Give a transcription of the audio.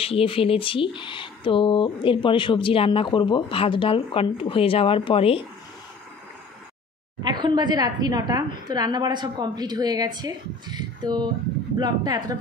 বসিয়ে ফেলেছি। তো এরপরে সবজি রান্না করব ভাত ডাল হয়ে যাওয়ার পরে। এখন বাজে রাত্রি 9টা। তো রান্না বাড়া সব কমপ্লিট হয়ে গেছে। তো ব্লগটা এতটা।